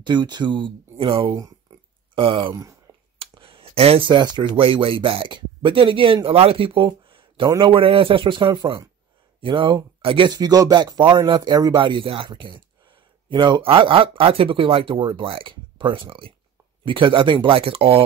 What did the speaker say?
due to, you know, ancestors way, way back. But then again, a lot of people don't know where their ancestors come from. You know, I guess if you go back far enough, everybody is African. You know, I typically like the word black personally, because I think black is all.